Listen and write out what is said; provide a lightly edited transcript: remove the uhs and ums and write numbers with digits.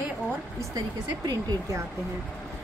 और इस तरीके से प्रिंटेड के आते हैं।